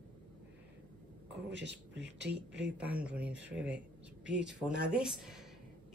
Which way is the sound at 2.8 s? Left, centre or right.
Centre.